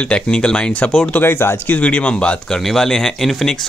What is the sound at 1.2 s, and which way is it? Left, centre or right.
Speech, left.